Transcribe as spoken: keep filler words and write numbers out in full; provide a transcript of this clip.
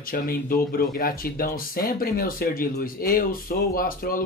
Te amo em dobro. Gratidão sempre, meu ser de luz. Eu sou o astrólogo.